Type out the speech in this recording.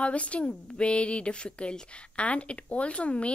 Harvesting very difficult, and it also